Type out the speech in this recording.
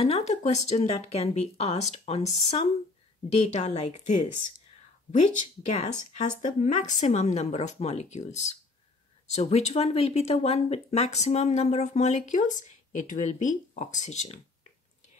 Another question that can be asked on some data like this: which gas has the maximum number of molecules? So which one will be the one with maximum number of molecules? It will be oxygen.